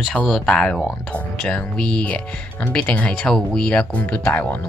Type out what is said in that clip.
抽到大王銅像 V 嘅，咁必定係抽 V 啦，估唔到大王。